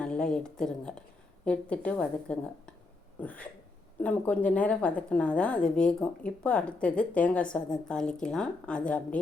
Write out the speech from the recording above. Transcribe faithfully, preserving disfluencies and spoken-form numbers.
நல்லா எடுத்துருங்க. எடுத்துட்டு வதக்குங்க. நம்ம கொஞ்சம் நேரம் வதக்குனா தான் அது வேகும். இப்போ அடுத்தது தேங்காய் சாதம் தாளிக்கலாம். அது அப்படியே.